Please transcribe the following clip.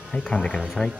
はい、噛んでください。